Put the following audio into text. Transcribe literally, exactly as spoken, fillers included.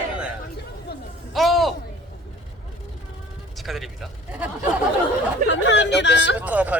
어! 축하드립니다. 감사합니다. 영재 씨부터.